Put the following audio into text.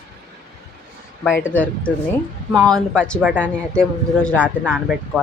బయట దొరుకుతుంది. మామూలు పచ్చి బఠానీ అయితే ముందు రోజు రాత్రి నానబెట్టుకోవాలి.